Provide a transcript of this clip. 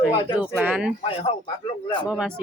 ลูกหลาน ไม้เฮาตัดลงแล้ว บ่ว่าสิ